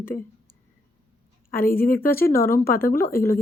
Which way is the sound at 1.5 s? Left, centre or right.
Left.